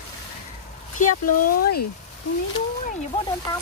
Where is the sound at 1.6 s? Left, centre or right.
Left.